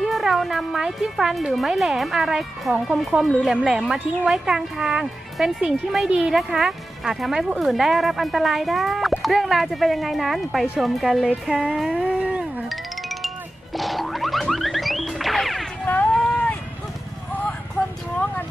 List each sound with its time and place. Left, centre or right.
0.0 s music: centre
0.7 s speech: centre
11.9 s music: centre
12.6 s music: centre
16.2 s a sound: centre